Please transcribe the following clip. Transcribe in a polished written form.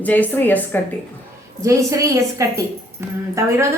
Jayashree S ಕಟ್ಟಿ. Jayashree S ಕಟ್ಟಿ. ತಾವಿರೋದು?